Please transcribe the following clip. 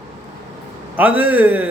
அது.